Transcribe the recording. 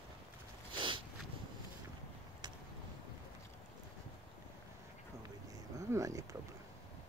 No nie problem.